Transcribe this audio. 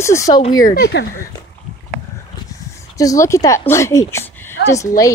This is so weird. Just look at that lake. Just lake.